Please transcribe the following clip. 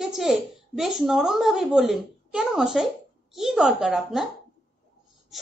চেয়ে বেশ নরমভাবেই বললেন, কেন মশাই, কি দরকার আপনার?